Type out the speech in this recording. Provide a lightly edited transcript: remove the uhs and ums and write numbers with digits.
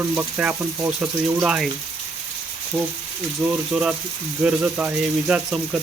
बघताय आपण पावसाचं एवढं आहे, खूप जोर जोरात गरजत आहे, विजा चमकत.